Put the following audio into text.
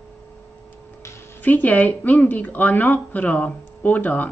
Figyelj mindig a napra oda.